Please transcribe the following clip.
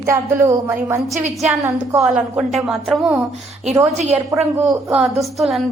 విద్యార్థులు మరి మంచి విజయాన్ని అందుకోవాలనుకుంటే మాత్రము ఈరోజు ఎరుపు రంగు దుస్తులను.